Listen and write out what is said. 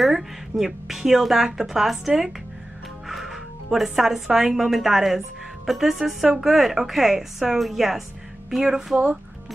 And you peel back the plastic. What a satisfying moment that is. But this is so good. Okay, so yes, beautiful.